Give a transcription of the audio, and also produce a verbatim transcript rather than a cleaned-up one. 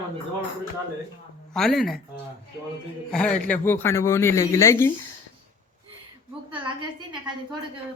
હાલે ને? હા, એટલે ભૂખ આને બહુ નહીં લાગી લાગી. ભૂખ તો લાગે છે ને, ખાલી થોડીક.